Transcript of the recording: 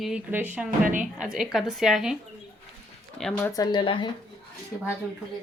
इकडे शेंगदाणे, आज एकादशी आहे यामुळे चाललेलं आहे. ते भाजून ठेवले.